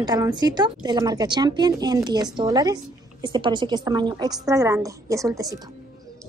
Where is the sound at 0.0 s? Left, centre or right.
Centre.